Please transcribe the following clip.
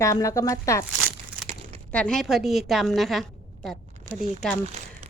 กำแล้วก็มาตัด ให้พอดีกำนะคะ ตัดพอดีกำ